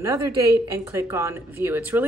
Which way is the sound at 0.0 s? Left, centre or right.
Centre.